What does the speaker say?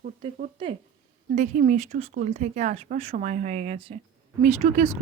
করতে করতে দেখি মিষ্টু স্কুল থেকে আসবার সময় হয়ে গেছে। মিষ্টুকে।